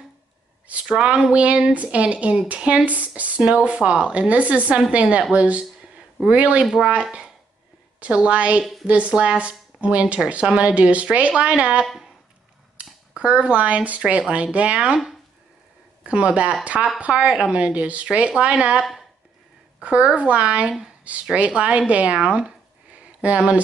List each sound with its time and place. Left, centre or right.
0.8 s speech: centre
6.6 s speech: centre
12.7 s dishes: right
14.3 s speech: right
16.0 s speech: right
19.8 s a woman's voice: right
22.9 s a sound: right